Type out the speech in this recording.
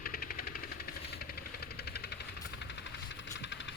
(no speech)